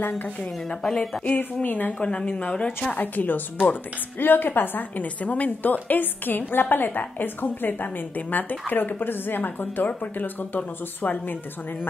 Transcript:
Blanca que viene en la paleta y difuminan con la misma brocha aquí los bordes. Lo que pasa en este momento es que la paleta es completamente mate. Creo que por eso se llama contour, porque los contornos usualmente son en mate.